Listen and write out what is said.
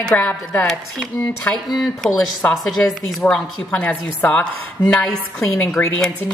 I grabbed the Teton Polish sausages. These were on coupon, as you saw. Nice, clean ingredients. And